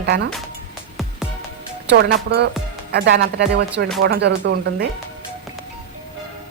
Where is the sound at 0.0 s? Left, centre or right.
Right.